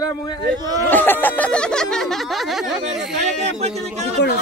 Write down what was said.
La mujer, ay,